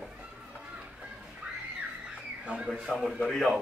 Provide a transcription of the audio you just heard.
Namu kay Samuel Gariao.